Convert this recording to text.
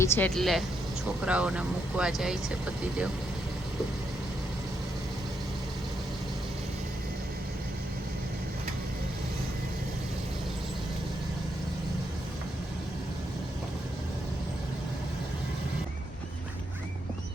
છે એટલે છોકરાઓને મૂકવા જાય છે પતિદેવ.